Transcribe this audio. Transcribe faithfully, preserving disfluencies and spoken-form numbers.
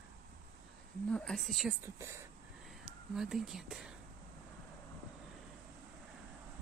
Ну, а сейчас тут воды нет.